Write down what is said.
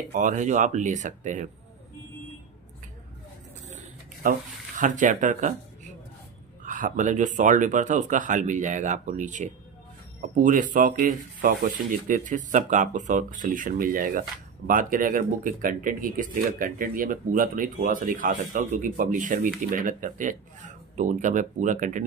और हैं जो आप ले सकते हैं। अब हर चैप्टर का मतलब जो सॉल्व पेपर था उसका हल मिल जाएगा आपको नीचे, और पूरे 100 के 100 क्वेश्चन जितने थे सबका आपको 100 सोल्यूशन मिल जाएगा। बात करें अगर बुक के कंटेंट की, किस तरह का कंटेंट दिया, मैं पूरा तो नहीं थोड़ा सा दिखा सकता हूँ क्योंकि पब्लिशर भी इतनी मेहनत करते हैं तो उनका मैं पूरा कंटेंट।